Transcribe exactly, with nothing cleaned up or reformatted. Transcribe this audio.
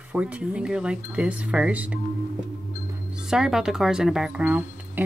fourteen finger like this first. Sorry about the cars in the background.